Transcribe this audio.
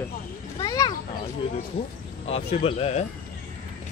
हाँ, ये देखो, आपसे भला है।